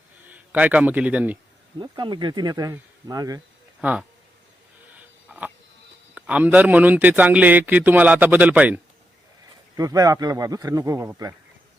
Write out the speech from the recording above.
काय कामं केली त्यांनी? मग काम केलं तिने आता माग. हां, आमदार म्हणून ते चांगले आहे की तुम्हाला आता बदल पाहिजे? तोच पाहिजे आपल्याला बा, दुसरं नको बाबा आपल्याला.